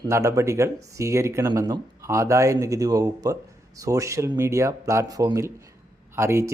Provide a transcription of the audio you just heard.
നടപടികൾ സ്വീകരിക്കണമെന്നും ആദായനികുതി വകുപ്പ് സോഷ്യൽ മീഡിയ പ്ലാറ്റ്ഫോമിൽ അറിയിച്ചിരിക്കുന്നു.